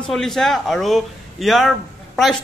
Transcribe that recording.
চলিছে। আৰু ইয়াৰ প্ৰাইচ।